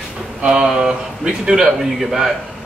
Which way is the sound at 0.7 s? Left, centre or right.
Centre.